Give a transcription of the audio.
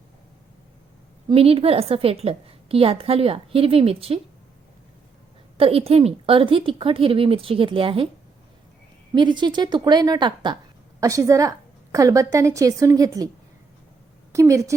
मिनिटभर असं फेटलं की यात घालूया हिरवी मिरची. तर इथे मी अर्धी तिखट हिरवी मिरची घेतली आहे. मिरचीचे तुकडे न टाकता अशी जरा खलबत्त्याने चेचून घेतली की मिरची.